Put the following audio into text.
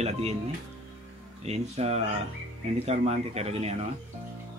වෙලා තියෙන්නේ. ඒ නිසා හැඳි කර්මාන්තය කරගෙන යනවා.